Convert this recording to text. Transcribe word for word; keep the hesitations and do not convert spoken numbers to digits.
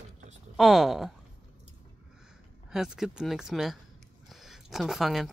Oh. Jetzt gibt es nichts mehr zum Fangen.